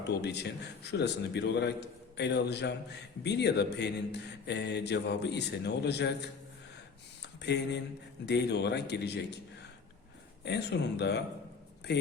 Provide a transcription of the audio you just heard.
Olduğu için şurasını 1 olarak ele alacağım. 1 ya da P'nin cevabı ise ne olacak? P'nin değil olarak gelecek. En sonunda.